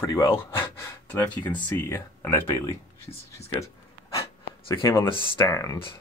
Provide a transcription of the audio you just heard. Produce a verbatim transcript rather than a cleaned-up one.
pretty well. Don't know if you can see, and there's Bailey. She's, she's good. So it came on this stand.